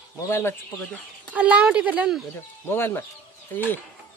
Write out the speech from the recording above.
मोबाइलमा चुप्प गरिदियो। लामो टिपेर ल्याउनु। मोबाइलमा। ए।